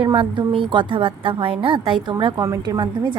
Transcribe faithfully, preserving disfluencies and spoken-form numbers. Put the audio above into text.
মাধ্যমেই কথাবার্তা হয় না, তাই তোমরা কমেন্টের মাধ্যমে।